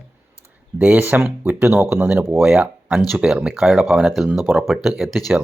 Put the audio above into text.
ദേശം ഉറ്റുനോക്കുന്നതിന് പോയ 5 പേർ മിക്കായുടെ ഭവനത്തിൽ നിന്ന് പുറപ്പെട്ട് എത്തിച്ചേർന്നു.